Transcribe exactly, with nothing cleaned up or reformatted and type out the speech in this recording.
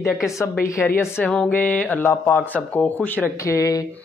है कि सब भाई खैरियत से होंगे। अल्लाह पाक सबको खुश रखे।